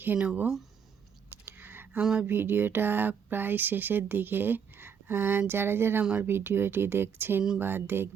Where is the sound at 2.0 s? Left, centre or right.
Centre.